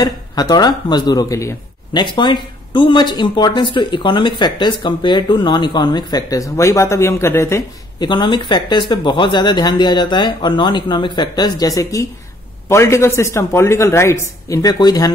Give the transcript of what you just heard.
हथौड़ा मजदूरों के लिए। Next point, too much importance to economic factors compare to non economic factors. वही बात अभी हम कर रहे थे, इकोनॉमिक फैक्टर्स पे बहुत ज्यादा ध्यान दिया जाता है और non economic factors जैसे कि political system, political rights, इन पे कोई ध्यान।